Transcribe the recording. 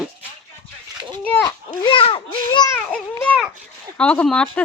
আমাকে মারতে।